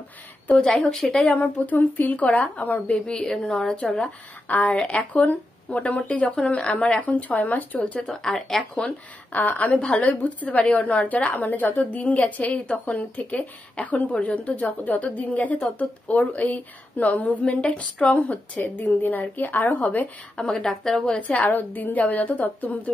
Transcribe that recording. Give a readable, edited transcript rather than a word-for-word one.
তো যাই হোক, সেটাই আমার প্রথম ফিল করা আমার বেবি নড়াচড়া। আর এখন মোটামুটি যখন আমার এখন 6 মাস চলছে, তো আর এখন আমি ভালোই বুঝতে পারি ওর নড়াচড়া। মানে যত দিন গেছে এই তখন থেকে এখন পর্যন্ত যত দিন গেছে তত ওর এই মুভমেন্টটা স্ট্রং হচ্ছে দিন দিন আর কি। আরো হবে, আমাকে ডাক্তারও বলেছে আরো দিন যাবে যত তত।